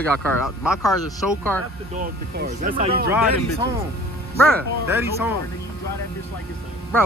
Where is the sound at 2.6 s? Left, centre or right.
Right.